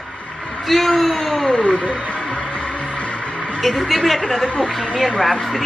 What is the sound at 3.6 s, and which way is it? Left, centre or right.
A woman's voice, centre.